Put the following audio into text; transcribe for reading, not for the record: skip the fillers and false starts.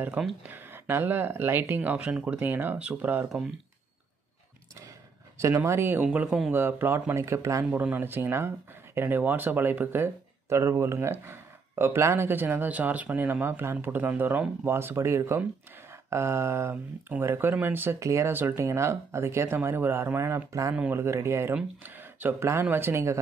இருக்கும். நல்ல lighting option கொடுத்தீங்கன்னா சூப்பராக இருக்கும். ஸோ இந்த மாதிரி உங்களுக்கும் உங்கள் பிளாட் மனைக்கு பிளான் போடணும்னு நினச்சிங்கன்னா என்னுடைய வாட்ஸ்அப் அழைப்புக்கு தொடர்பு கொள்ளுங்கள். பிளானுக்கு சின்னதாக சார்ஜ் பண்ணி நம்ம பிளான் போட்டு தந்துடுறோம். வாஸ்துப்படி இருக்கும். உங்கள் ரெக்குயர்மெண்ட்ஸை கிளியராக சொல்லிட்டிங்கன்னா அதுக்கேற்ற மாதிரி ஒரு அருமையான பிளான் உங்களுக்கு ரெடி ஆயிரும். ஸோ பிளான் வச்சு நீங்கள்.